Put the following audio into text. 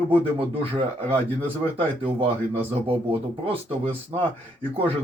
Будемо дуже раді. Не звертайте уваги на забобону. Просто весна, і кожен.